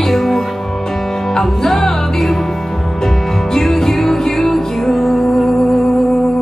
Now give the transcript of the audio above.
You, I love you, you, you, you, you.